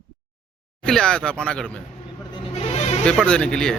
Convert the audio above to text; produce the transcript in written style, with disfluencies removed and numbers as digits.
के लिए आया था पानागढ़ में पेपर देने के लिए।